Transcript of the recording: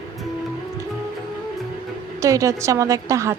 তো এটা হচ্ছে আমাদের একটা হাত।